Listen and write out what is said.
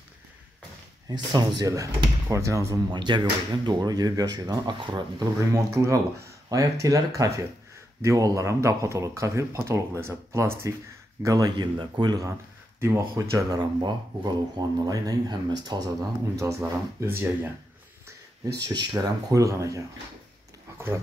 Санузел i. Kvartiramiz umuman gap yo'q ekan, to'g'ri kelib yashaydigan, akkurat qilib remont qilganlar. Oyoq telari kafel, devorlar ham da потолок kafel, потолок lar esa plastik galogenlar qo'yilgan. Дымоход joylar ham bor, уголок vannalar hammasi tozadan, unitazlar ham o'zgargan. Счетчик lar ham qo'yilgan ekan. Akkurat.